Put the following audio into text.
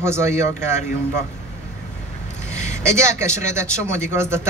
Hazai agráriumba. Egy elkeseredett somogyi gazda.